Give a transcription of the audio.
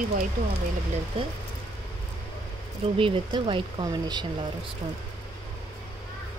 ஒயிட்டும் available இருக்குது. Ruby with white காம்பினேஷனில் வரும் ஸ்டோன்.